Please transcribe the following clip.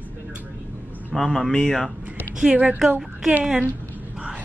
Mamma mia. Here I go again.